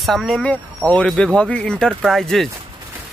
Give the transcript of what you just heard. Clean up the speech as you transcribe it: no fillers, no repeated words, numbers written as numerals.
सामने में और वैभवी इंटरप्राइजेज।